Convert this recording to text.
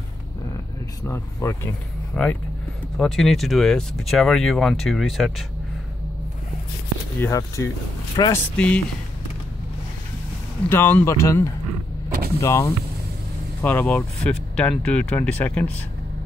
It's not working, right? So what you need to do is, whichever you want to reset, you have to press the down button down for about 10 to 20 seconds.